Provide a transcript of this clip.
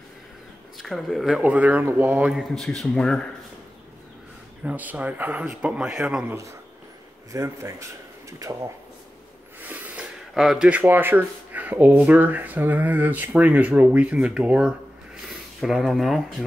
It's kind of over there on the wall. You can see some wear. Outside, I always bump my head on those vent things. Too tall. Dishwasher, older. The spring is real weak in the door, but I don't know.